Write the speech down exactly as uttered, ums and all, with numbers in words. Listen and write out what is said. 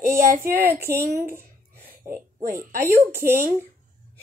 Yeah, if you're a king, wait, are you a king?